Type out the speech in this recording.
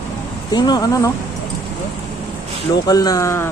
Tingnan ano no? Local na.